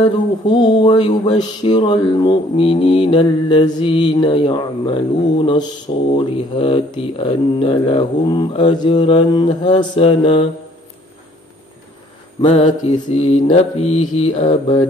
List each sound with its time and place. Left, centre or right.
0.0 s mantra: centre
12.4 s mantra: left